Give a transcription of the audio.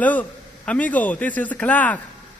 Hello, amigo, this is Clark.